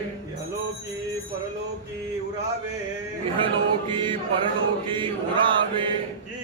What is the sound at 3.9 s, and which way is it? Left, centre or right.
Chant, centre.